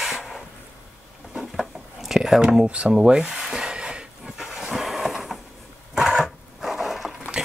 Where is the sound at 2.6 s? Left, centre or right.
Centre.